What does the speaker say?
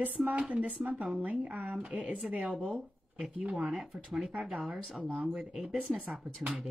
This month and this month only, it is available if you want it for $25 along with a business opportunity.